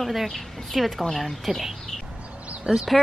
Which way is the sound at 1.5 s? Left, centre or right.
Centre.